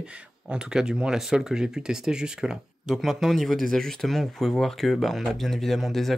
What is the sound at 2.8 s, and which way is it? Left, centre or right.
Speech, centre.